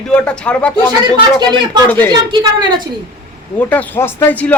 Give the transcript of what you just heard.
ভিডিওটা ছাড়বা, তুই সেদিন বন্ধুরা কমেন্ট করবে। 5 কেজি আম কি কারণে এনেছিলি? ওটা সস্তায় ছিল।